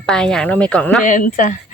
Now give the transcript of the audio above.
ปลาอย่างเนาะไม่กล่องเนาะ แม่นจ้ะ